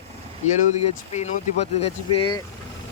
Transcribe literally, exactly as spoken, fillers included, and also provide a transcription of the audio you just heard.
எழுபது ஹெச்பி, நூற்றி பத்து ஹெச்பி.